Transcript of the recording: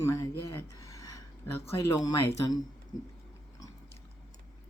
มาแยก แล้วค่อยลงใหม่ตอน